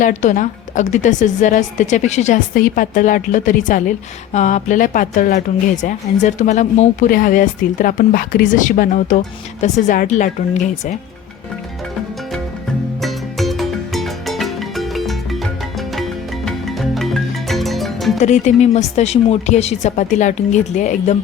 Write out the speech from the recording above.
लाटतो ना अगदी तसंच, जरा त्याच्यापेक्षा जास्तही पातळ लाटलं तरी चालेल. आपल्याला पातळ लाटून घ्यायचं आहे. आणि जर तुम्हाला मऊ पुरे हवे असतील तर आपण भाकरी जशी बनवतो तसं जाड लाटून घ्यायचं आहे. तर इथे मी मस्त अशी मोठी अशी चपाती लाटून घेतली आहे, एकदम.